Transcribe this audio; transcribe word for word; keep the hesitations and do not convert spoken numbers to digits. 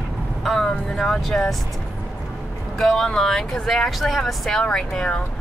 Um, then I'll just go online because they actually have a sale right now.